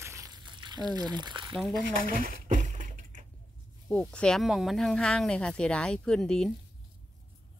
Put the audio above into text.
เออ นี่ ลองเบิ่ง ลองเบิ่ง ปลูกแซมหม่องมันห่างๆ เนี่ยค่ะ เสียดายพื้นดิน